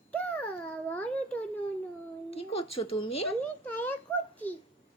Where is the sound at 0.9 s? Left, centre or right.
Centre.